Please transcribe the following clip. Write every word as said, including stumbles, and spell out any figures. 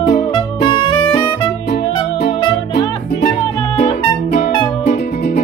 Yo nací llorando.